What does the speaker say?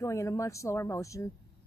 Going in a much slower motion.